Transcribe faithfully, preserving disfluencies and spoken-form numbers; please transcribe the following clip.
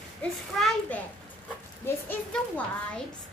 Describe it. This is the wipes.